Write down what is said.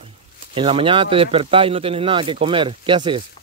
En la mañana te despertás y no tienes nada que comer. ¿Qué haces?